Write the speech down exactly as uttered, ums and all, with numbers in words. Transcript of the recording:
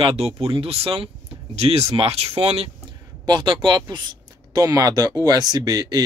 Carregador por indução de smartphone, porta-copos, tomada U S B e